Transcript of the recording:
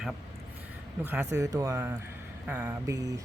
ครับ ลูกค้าซื้อตัวB